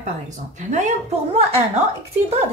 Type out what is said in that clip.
Par exemple هنايا pour moi أنا اكتظاظ.